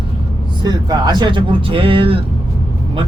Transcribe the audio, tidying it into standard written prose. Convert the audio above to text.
그러니까 아시아적으로 제일.